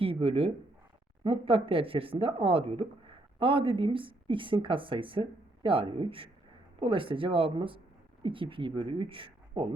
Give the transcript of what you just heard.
Pi bölü mutlak değer içerisinde a diyorduk. A dediğimiz x'in katsayısı yani 3. Dolayısıyla cevabımız 2 pi bölü 3 olmuş.